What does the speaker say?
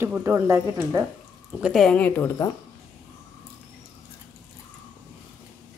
പുട്ടും ഉണ്ടാക്കിയിട്ടുണ്ട്. നമുക്ക് തേങ്ങ ഇട്ട് കൊടുക്കാം.